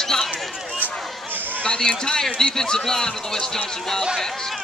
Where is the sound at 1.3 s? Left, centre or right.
Right.